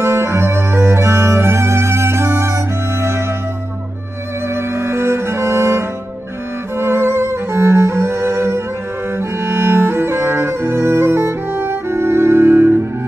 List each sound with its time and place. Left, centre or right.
0.0 s music: right
4.6 s music: right